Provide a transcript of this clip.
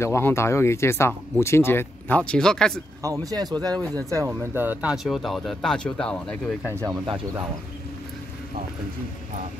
王宏导游给你介绍母亲节，好，请说开始。好，我们现在所在的位置在我们的大坵岛的大坵大王，来各位看一下我们大丘大王，好，很近啊。